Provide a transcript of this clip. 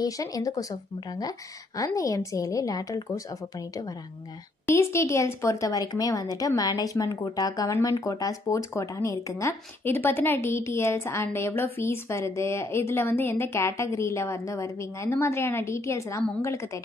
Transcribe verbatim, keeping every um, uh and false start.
எந்த course offer பண்ணுறாங்க, அந்த எம்சிஏலே lateral course offer பண்ணிட்டு வராங்க. ஃபீஸ் டீட்டெயில்ஸ் பொறுத்த வரைக்குமே வந்துட்டு management quota, government quota, sports கோட்டான்னு இருக்குங்க. இது பற்றின டீட்டெயில்ஸ் அண்ட் எவ்வளோ ஃபீஸ் வருது, இதில் வந்து எந்த கேட்டகரியில் வந்து வருவீங்க, இந்த மாதிரியான டீட்டெயில்ஸ் எல்லாம் உங்களுக்கு தெரியும்.